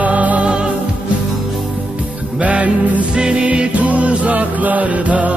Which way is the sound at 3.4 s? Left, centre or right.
Right.